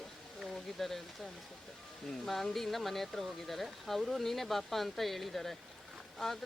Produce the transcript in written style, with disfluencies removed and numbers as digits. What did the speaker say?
ಹೋಗಿದ್ದಾರೆ ಅಂತ ಅನಿಸುತ್ತೆ. ಅಂಗಡಿಯಿಂದ ಮನೆ ಹತ್ರ ಹೋಗಿದ್ದಾರೆ ಅವರು. ನೀನೇ ಬಾಪ ಅಂತ ಹೇಳಿದ್ದಾರೆ. ಆದರೆ.